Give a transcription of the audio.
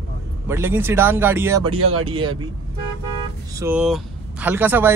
But लेकिन sedan गाड़ी है, बढ़िया गाड़ी है अभी। सो हल्का सा।